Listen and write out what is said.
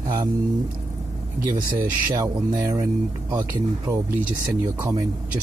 Give us a shout on there and I can probably just send you a comment.